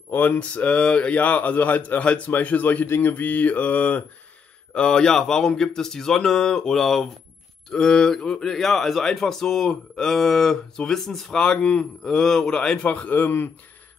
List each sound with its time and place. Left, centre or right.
0.1 s speech: left
2.3 s mantra: left
4.7 s speech: centre
7.7 s speech: centre
11.3 s speech: centre
12.0 s speech: centre
12.8 s speech: left
13.1 s speech: left